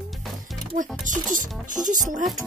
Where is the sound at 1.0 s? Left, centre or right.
Right.